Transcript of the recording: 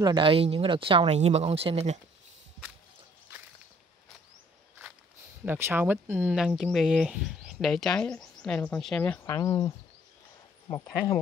Là đợi những cái đợt sau này như bà con xem đây nè. Đợt sau mít đang chuẩn bị để trái đây bà con xem nhé, khoảng một tháng hơn.